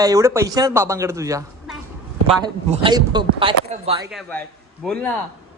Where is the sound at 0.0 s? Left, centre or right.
Centre.